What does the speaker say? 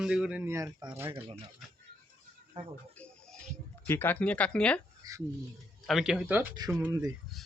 করে নিয়ে আর পারা গেল না। কি কাক নিয়ে, কাক নিয়ে? আমি কি হইতো? সুমন্দি।